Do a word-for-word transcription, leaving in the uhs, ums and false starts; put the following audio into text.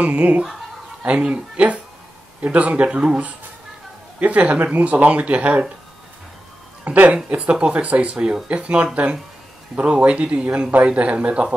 Move, I mean, if it doesn't get loose, if your helmet moves along with your head, then it's the perfect size for you. If not, then bro, why did you even buy the helmet of